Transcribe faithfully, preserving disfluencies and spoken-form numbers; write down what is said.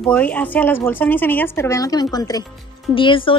Voy hacia las bolsas, mis amigas, pero vean lo que me encontré. diez dólares.